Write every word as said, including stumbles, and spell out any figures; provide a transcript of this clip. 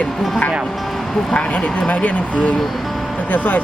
ผู้ผางผู้ผางเนี่ยเด็กสมัยเรียนหนังสืออยู่ตั้งแต่ซอย